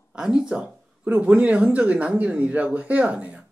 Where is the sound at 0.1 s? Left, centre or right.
Centre.